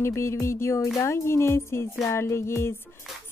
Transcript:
Bir videoyla yine sizlerleyiz.